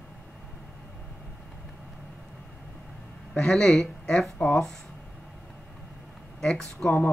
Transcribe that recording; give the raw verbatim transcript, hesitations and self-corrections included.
पहले f of x comma.